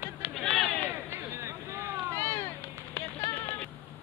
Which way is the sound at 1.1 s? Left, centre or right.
Right.